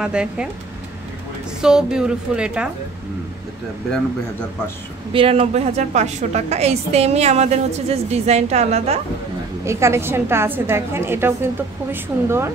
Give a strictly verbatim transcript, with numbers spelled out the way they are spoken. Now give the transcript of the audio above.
দেখেন, so beautiful এটা। এটা বিরানব্বই হাজার পাঁচশো। বিরানব্বই হাজার পাঁচশো টাকা। এই সেমই আমাদের হচ্ছে জাস্ট ডিজাইনটা আলাদা। এই কালেকশনটা আছে দেখেন, এটাও কিন্তু খুবই সুন্দর।